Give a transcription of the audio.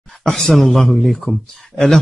أحسن الله إليكم.